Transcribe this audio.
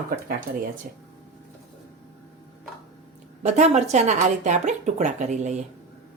કટકા કર્યા છે. બધા મરચાંના આ રીતે આપણે ટુકડા કરી લઈએ.